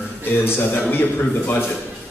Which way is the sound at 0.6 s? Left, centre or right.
Left.